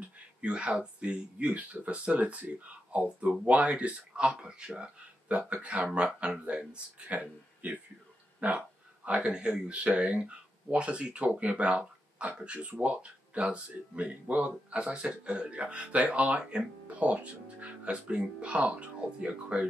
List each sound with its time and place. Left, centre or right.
0.4 s speech: right
11.8 s a sound: right
12.4 s speech: right